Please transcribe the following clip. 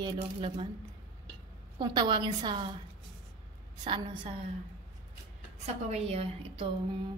Yellow ang laman. Kung tawagin sa Korea, itong